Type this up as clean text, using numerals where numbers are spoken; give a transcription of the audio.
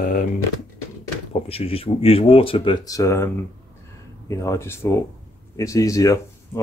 Probably should just use water, but you know, I just thought it's easier.